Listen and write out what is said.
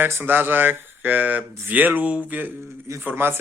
Sondażach, wielu informacjach.